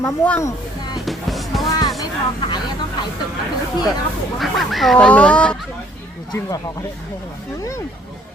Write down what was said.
มะม่วง ใช่เพราะว่าไม่พอขายอะต้องขายตึกซื้อที่แล้วก็ปลูกมะม่วง โอ้ ชิมก่อนเขาก็ได้ อืม